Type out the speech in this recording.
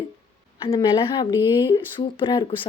அந்த மிளகா அப்படியே சூப்பராக இருக்கும்.